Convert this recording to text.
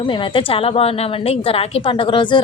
మేమైతే చాలా బాగున్నామండి. ఇంకా రాఖీ పండుగ రోజు.